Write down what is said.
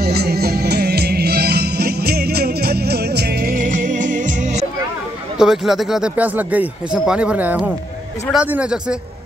तो भाई खिलाते खिलाते प्यास लग गई, इसमें पानी भरने आया हूँ। इसमें डाल दी ना जग से।